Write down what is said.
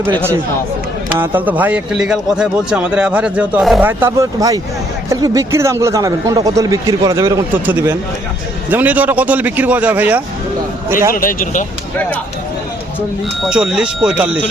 পেরেছি। তাহলে তো ভাই একটা লিগাল কথাই বলছে, আমাদের অ্যাভারেজ যেহেতু আছে ভাই। তারপর একটু ভাই একটু বিক্রির দামগুলো জানাবেন, কোনটা কত হলে বিক্রি করা যাবে এরকম তথ্য দিবেন। যেমন এই জোড়াটা কত হলে বিক্রি করা যাবে ভাইয়া? এটা এই জোড়াটা। 40, 45।